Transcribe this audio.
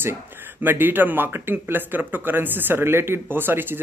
से मैं digital marketing plus crypto currency से रिलेटेड बहुत सारी चीज़ें।